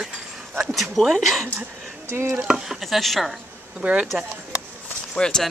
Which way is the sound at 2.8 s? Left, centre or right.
Centre.